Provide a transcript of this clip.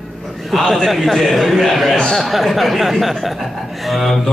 I don't think we did. What do you got, Gresh?